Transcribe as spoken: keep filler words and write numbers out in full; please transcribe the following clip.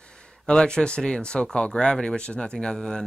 Electricity and so-called gravity, which is nothing other than